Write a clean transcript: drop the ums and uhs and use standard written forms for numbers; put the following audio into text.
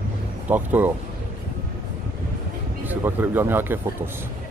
Tak to jo. Si pak tady udělám nějaké fotos.